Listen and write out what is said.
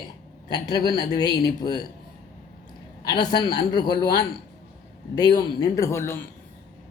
கற்றபின் அதுவே இனிப்பு. அரசன் அன்று கொல்வான், தெய்வம் நின்று கொல்லும்.